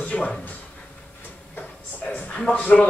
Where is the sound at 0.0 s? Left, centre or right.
Left.